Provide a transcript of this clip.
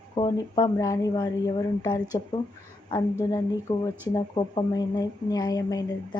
కోపం రానివారు ఎవరుంటారు చెప్పు? అందునా నీకు వచ్చిన కోపం న్యాయమైనది.